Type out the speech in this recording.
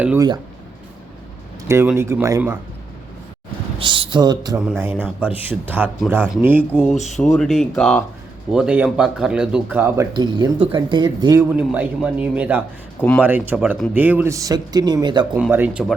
హల్లెలూయా. దేవునికి మహిమ. స్తోత్రం నాయన. పరిశుద్ధాత్ముడా, నీకు సూర్యుడి ఇంకా ఉదయం పక్కర్లేదు కాబట్టి, ఎందుకంటే దేవుని మహిమ నీ మీద కుమ్మరించబడుతుంది, దేవుని శక్తి నీ మీద కుమ్మరించబడుతుంది.